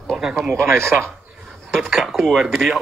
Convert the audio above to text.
Halkan ka muuqanaysa dadka kuwa waardiyaha.